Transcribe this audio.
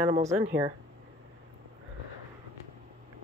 Animals in here.